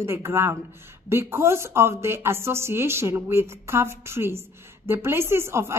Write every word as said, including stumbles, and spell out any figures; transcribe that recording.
The ground because of the association with carved trees. The places of